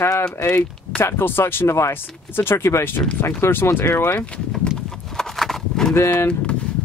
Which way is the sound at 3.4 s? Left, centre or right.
Left.